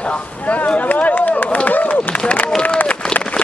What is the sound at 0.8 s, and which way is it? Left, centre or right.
Run, left.